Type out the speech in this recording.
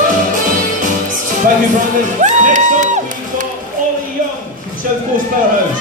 Thank you, Brandon. Next up, we've got Ollie Young from South Coast Powerhouse.